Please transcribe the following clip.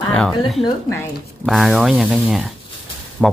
Rồi. Cái lít nước này. 3 gói nha cả nhà.